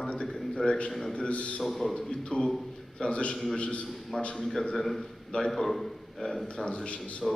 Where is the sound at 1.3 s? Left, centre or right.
Left.